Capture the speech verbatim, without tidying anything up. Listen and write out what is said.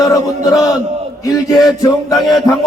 여러분들은 일개 정당의 당원.